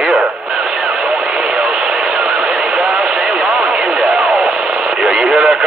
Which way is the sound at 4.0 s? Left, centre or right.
Centre.